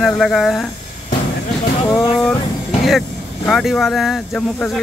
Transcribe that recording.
लगाए हैं और ये गाड़ी वाले हैं जम्मू कश्मीर।